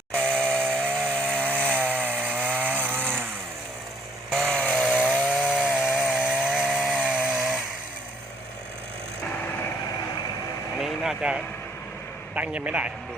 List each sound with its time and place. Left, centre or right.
0.1 s chainsaw: centre
0.7 s chainsaw: right
4.5 s chainsaw: centre
5.0 s chainsaw: centre
10.8 s vehicle: centre
12.3 s a man's voice: right